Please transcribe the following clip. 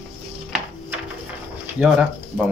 Y ahora vamos.